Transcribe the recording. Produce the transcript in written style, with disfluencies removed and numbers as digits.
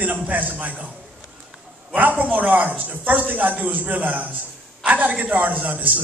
Then I'm gonna pass the mic on. When I promote artists, the first thing I do is realize I gotta get the artists out of this.